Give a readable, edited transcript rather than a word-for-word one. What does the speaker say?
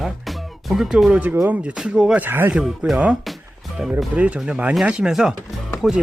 본격적으로 지금 이제 출고가 잘 되고 있고요. 그다음에 여러분들이 점점 많이 하시면서 포지.